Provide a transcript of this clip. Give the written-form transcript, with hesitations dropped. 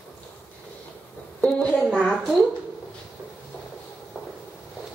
O Renato.